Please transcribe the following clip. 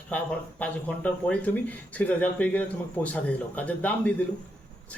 5 ঘন্টার পরেই তুমি সেই রেজাল্ট পেয়ে গেলে, তোমাকে পয়সা দিয়ে দিলো, কাজের দাম দিয়ে দিল।